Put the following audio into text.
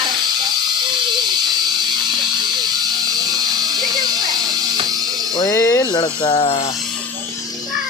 ओए लड़का।